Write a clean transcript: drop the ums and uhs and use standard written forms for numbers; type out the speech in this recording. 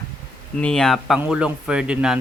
Ni Pangulong Ferdinand.